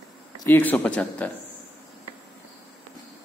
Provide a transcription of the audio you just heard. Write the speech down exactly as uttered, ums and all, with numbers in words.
एक सौ पचहत्तर।